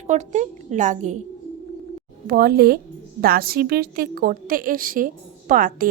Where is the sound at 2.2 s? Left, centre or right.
Right.